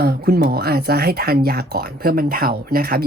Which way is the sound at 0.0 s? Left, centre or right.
Right.